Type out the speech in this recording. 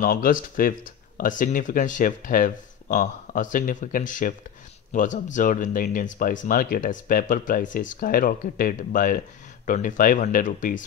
August 5th, a significant shift was observed in the Indian spice market as pepper prices skyrocketed by 2500 rupees.